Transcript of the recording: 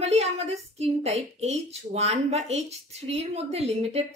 আমাদের skin type H1 বা H3 এর মধ্যে লিমিটেড।